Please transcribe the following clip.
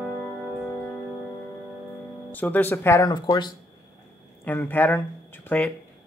So there's a pattern, of course, and the pattern to play it.